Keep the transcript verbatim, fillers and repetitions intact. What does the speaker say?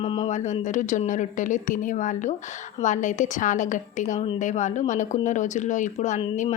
అమ్మమ్మ వాళ్ళు అందరూ జొన్న రొట్టెలు తినేవాళ్ళు. వాళ్ళైతే చాలా గట్టిగా ఉండేవాళ్ళు. మనకున్న రోజుల్లో ఇప్పుడు అన్నీ.